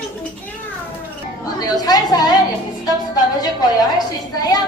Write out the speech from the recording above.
어때요? 살살 이렇게 쓰담쓰담 해줄 거예요. 할 수 있어요?